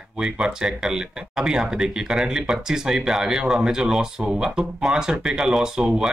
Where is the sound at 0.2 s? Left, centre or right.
Centre.